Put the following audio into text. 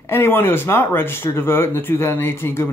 Anyone who is not registered to vote in the 2018 gubernatorial